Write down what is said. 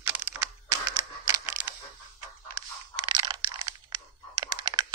(no speech)